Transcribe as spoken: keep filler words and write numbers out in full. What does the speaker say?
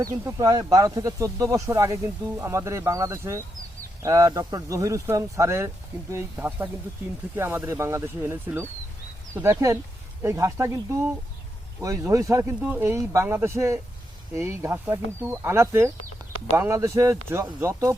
কিন্তু প্রায় বারো থেকে চোদ্দ বছর আগে কিন্তু আমাদের এই বাংলাদেশে ডক্টর জহির ইসলাম স্যারের কিন্তু এই ঘাসটা কিন্তু চীন থেকে আমাদের এই বাংলাদেশে এনেছিল। তো দেখেন, এই ঘাসটা কিন্তু ওই জহির স্যার কিন্তু এই বাংলাদেশে এই ঘাসটা কিন্তু আনাতে বাংলাদেশে যত।